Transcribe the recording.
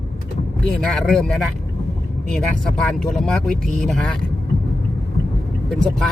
นี่นะเริ่มแล้วนะ นี่นะสะพานชลมารควิถีนะฮะ เป็นสะพาน